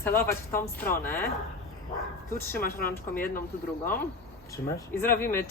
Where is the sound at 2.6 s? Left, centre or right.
Left.